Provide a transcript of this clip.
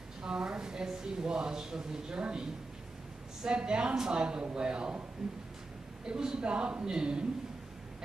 Tired as he was from the journey, sat down by the well. It was about noon.